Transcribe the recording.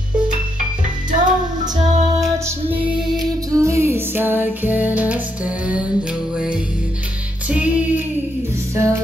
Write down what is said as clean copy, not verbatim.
Don't touch me, please, I cannot stand the way. Tease.